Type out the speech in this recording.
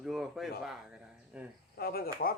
อยู่ไฟฟ้าก็ได้เออ เอาเพิ่นก็ขอ